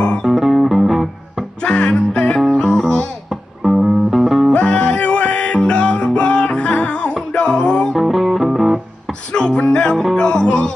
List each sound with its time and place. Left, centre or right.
0.2 s music: centre
1.6 s music: left
3.6 s music: centre
4.5 s music: left
7.9 s music: centre
9.3 s music: left